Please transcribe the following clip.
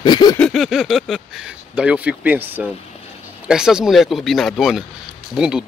Daí eu fico pensando, essas mulheres turbinadonas, bunda.